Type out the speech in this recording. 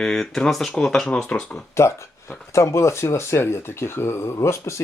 13-та школа та, що на Острозького. Так. Так. Там була ціла серія таких розписів.